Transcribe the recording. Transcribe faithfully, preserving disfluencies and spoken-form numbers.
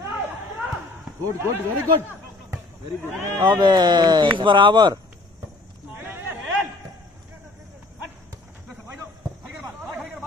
Good good very good very good. अबे तीस बराबर।